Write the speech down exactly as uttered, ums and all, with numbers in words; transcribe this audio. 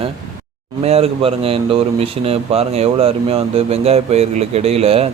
செம்மையாக இருக்குது பாருங்கள் இந்த ஒரு மிஷினு. பாருங்கள் எவ்வளோ அருமையாக வந்து வெங்காய பயிர்களுக்கு இடையில.